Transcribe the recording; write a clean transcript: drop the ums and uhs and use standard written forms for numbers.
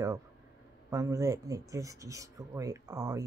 From letting it just destroy all.